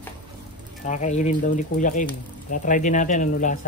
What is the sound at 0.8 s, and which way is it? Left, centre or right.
Speech, left.